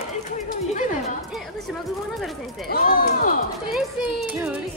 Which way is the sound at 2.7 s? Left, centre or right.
Left.